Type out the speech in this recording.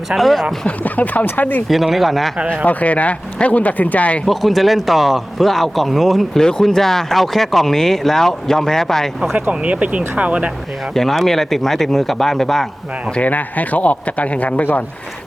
ชั้นเลยเหรอ ทำชั้นอีกยืนตรงนี้ก่อนนะ อะไรครับ โอเคนะ ให้คุณตัดสินใจว่าคุณจะเล่นต่อเพื่อเอากล่องนู้น หรือคุณจะเอาแค่กล่องนี้แล้วยอมแพ้ไป เอาแค่กล่องนี้ไปกินข้าวก็ได้นี่ครับ อย่างน้อยมีอะไรติดไม้ติดมือกลับบ้านไปบ้าง ได้ครับ โอเคนะ ให้เขาออกจากการแข่งขันไปก่อน